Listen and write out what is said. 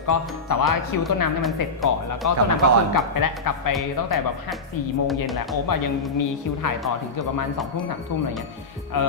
ก็แต่ว่าคิวต้นน้ำเนี่ยมันเสร็จก่อนแล้วก็ต้นน้ำก็คือกลับไปแล้วกลับไปตั้งแต่แบบ4 โมงเย็นแล้วโอ๊บอะยังมีคิวถ่ายต่อถึงเกือบประมาณ2 ทุ่ม 3 ทุ่มอะไรเงี้ย